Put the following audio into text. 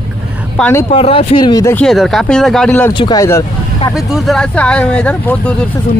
पानी पड़ रहा है फिर भी देखिए इधर काफ़ी ज़्यादा गाड़ी लग चुका है। इधर काफ़ी दूर दराज से आए हुए हैं, इधर बहुत दूर दूर से।